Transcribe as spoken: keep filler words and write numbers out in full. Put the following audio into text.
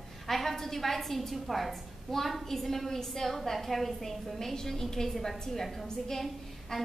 I have to divide it in two parts. One is the memory cell that carries the information in case the bacteria comes again, and